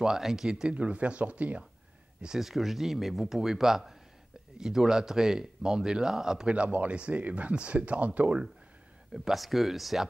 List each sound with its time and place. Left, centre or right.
0.0 s speech: centre; by 1.6 s right
2.2 s speech: centre
6.5 s speech: right
9.1 s speech: centre